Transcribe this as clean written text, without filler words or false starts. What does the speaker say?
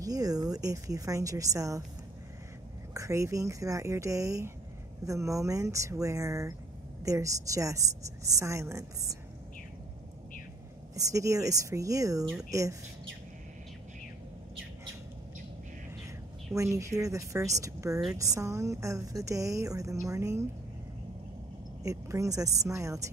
You if you find yourself craving throughout your day the moment where there's just silence. This video is for you if when you hear the first bird song of the day or the morning, it brings a smile to